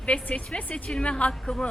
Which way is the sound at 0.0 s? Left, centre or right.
Left.